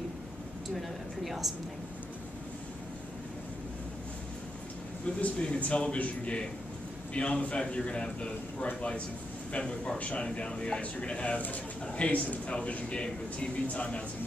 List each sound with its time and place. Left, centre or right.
0.7 s speech: centre
5.0 s a man's voice: left